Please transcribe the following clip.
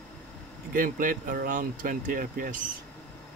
Game played around 20 FPS.